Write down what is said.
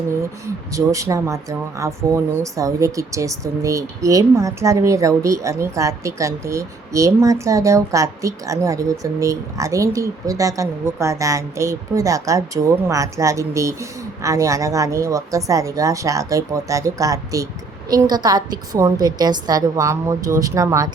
జ్యోత్స్న మాత్రం ఆ ఫోను శౌర్యకి ఇచ్చేస్తుంది. ఏం మాట్లాడవే రౌడీ అని కార్తీక్ అంటే, ఏం మాట్లాడావు కార్తీక్ అని అడుగుతుంది. అదేంటి ఇప్పుడు దాకా నువ్వు కాదా అంటే, ఇప్పుడు దాకా జో మాట్లాడింది అని అనగానే ఒక్కసారిగా షాక్ అయిపోతాడు కార్తీక్. ఇంకా కార్తీక్ ఫోన్ పెట్టేస్తారు. వామ్మో, జ్యోత్స్న.